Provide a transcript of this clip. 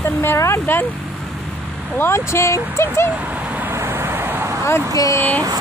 Merah dan lonceng. Cing cing. Oke.